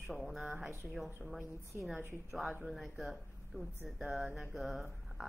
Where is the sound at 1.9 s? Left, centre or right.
Right.